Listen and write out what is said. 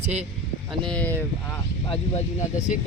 છે અને આ આજુબાજુના દસેક.